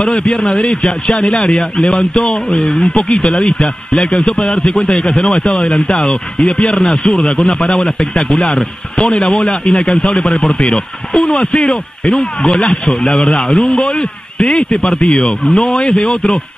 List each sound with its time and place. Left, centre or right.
0.0 s a man's voice: left
12.5 s speech: left
13.4 s a man's voice: centre